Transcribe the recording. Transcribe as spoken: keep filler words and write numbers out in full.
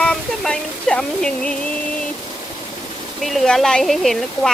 ทำไมมันช้ำอย่างนี้ ไม่เหลืออะไรให้เห็นแล้วกว